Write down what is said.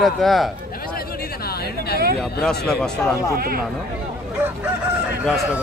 ఇది అబ్రాస్లోకి వస్తుంది అనుకుంటున్నాను. అబ్రాస్లోకి.